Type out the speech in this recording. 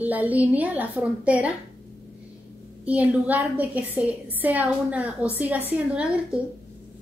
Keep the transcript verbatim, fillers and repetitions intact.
La línea, la frontera, y en lugar de que se, sea una o siga siendo una virtud,